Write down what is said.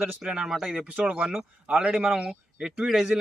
Spray అనమాట. ఇది episode 1. Already మనం ఎట్వీ డైజిల్.